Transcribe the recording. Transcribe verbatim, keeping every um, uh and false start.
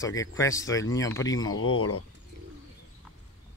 Che questo è il mio primo volo.